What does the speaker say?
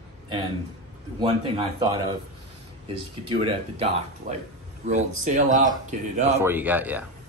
And one thing I thought of is you could do it at the dock, like roll the sail out, get it up. Before you got, yeah.